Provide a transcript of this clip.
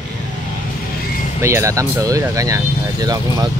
Bây giờ là 8:30 rồi cả nhà. Chị Loan cũng mở.